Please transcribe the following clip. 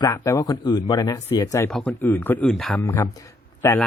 ประแปลว่าคนอื่นมรณะเสียใจเพราะคนอื่น คนอื่นทำครับ แต่